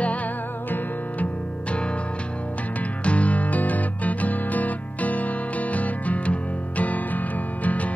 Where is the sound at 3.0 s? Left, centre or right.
Left.